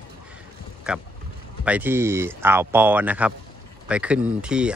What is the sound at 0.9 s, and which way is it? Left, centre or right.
Speech, centre.